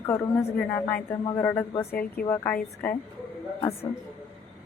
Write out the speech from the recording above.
करूनच घेणार, नाहीतर मग रडत बसेल किंवा काहीच काय असं.